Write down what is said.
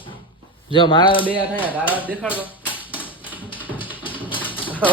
જો મારા તો બે હાથ અહીંયા, તારા હાથ દેખાડતો.